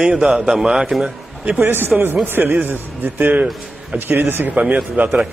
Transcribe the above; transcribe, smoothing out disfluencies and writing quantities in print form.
Da máquina, e por isso estamos muito felizes de ter adquirido esse equipamento da Tracam.